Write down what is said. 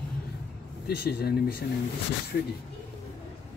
This is animation and this is 3D.